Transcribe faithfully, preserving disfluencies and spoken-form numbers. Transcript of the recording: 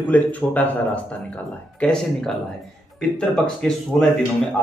बिल्कुल एक छोटा सा रास्ता निकाला है। कैसे निकाला है? पितृपक्ष के सोलह दिनों में।